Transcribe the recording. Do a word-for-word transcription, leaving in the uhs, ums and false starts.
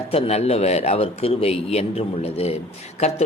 கர்த்தர் நல்லவர், அவர் கிருபை என்றும் உள்ளது. கர்த்தர்.